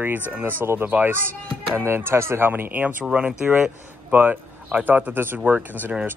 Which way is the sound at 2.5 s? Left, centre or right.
Right.